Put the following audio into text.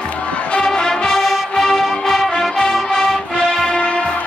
(no speech)